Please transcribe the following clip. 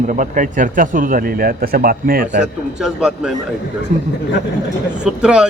संदर्भात काही चर्चा सुरू झालेल्या आहेत, तशा बातम्या येत आहेत. अशा तुमच्याच बातम्या मी ऐकतोय. सूत्र.